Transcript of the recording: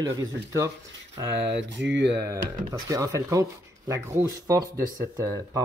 Le résultat parce qu'en fin de compte, la grosse force de cette pâte.